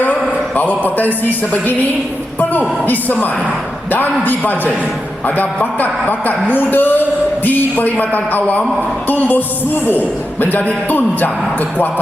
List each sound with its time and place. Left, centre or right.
0.0 s a sound: left
2.4 s a woman's voice: left
5.8 s a woman's voice: left
10.8 s a woman's voice: left